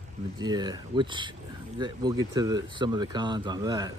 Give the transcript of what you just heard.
Yeah, which we'll get to some of the cons on that.